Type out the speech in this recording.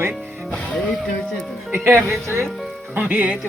এইটা হচ্ছে। আমি।